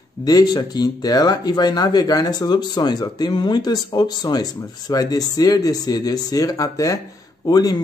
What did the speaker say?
Deixa aqui em tela e vai navegar nessas opções, ó. Tem muitas opções, mas você vai descer, descer, descer até o limite.